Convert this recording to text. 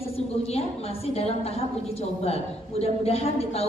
Sesungguhnya masih dalam tahap uji coba. Mudah-mudahan di tahun